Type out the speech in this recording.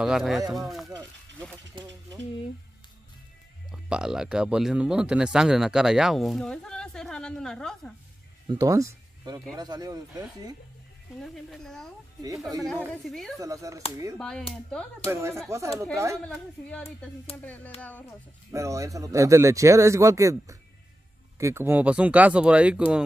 Agarra ya también. Yo por qué quiero. Sí. Pa' la cara, pues diciendo, bueno, tenés sangre en la cara ya, vos. No, eso no le estoy regalando una rosa. Entonces. Pero que hubiera salido de usted, sí. ¿No siempre le he dado? Sí, pero ¿siempre me las ha recibido? Se las ha recibido. Vaya, entonces. Pero esa cosa lo trae. No me la recibió ahorita, si siempre le he dado rosas. Pero él se lo trae. Es de lechero, es igual que como pasó un caso por ahí con...